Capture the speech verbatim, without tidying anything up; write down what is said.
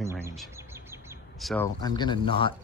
Range. So I'm gonna not.